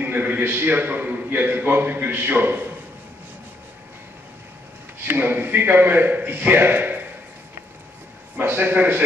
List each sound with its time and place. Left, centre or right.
0.0 s a man's voice: right
5.0 s a man's voice: right
8.4 s a man's voice: right